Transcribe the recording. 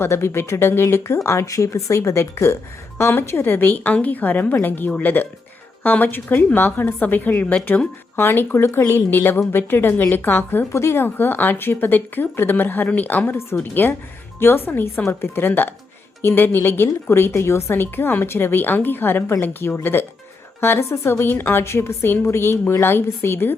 பதவி வெற்றிடங்களுக்கு ஆட்சேர்ப்பு செய்வதற்கு அமைச்சரவை அங்கீகாரம் வழங்கியுள்ளது. அமைச்சுக்கள், மாகாண சபைகள் மற்றும் ஆணைக்குழுக்களில் நிலவும் வெற்றிடங்களுக்காக புதிதாக ஆட்சேர்ப்பதற்கு பிரதமர் ஹரிணி அமரசூரிய யோசனை சமர்ப்பித்திருந்தார். இந்த நிலையில் குறித்த யோசனைக்கு அமைச்சரவை அங்கீகாரம் வழங்கியுள்ளது. அரசு சேவையின் ஆட்சேர்ப்பு செயல்முறையை மீளாய்வு செய்து